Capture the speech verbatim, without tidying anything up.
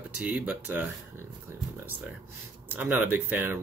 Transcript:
Of tea, but uh, clean up the mess there. I'm not a big fan of